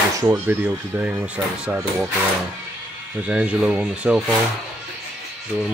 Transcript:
A short video today unless I decide to walk around. There's Angelo on the cell phone doing.